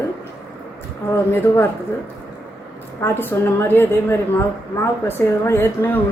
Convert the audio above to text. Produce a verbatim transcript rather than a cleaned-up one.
அவ்வளோ மெதுவாக இருக்குது. பாட்டி சொன்ன மாதிரியே அதே மாதிரி மாவு மாவு பிசையெல்லாம் ஏற்கனவே.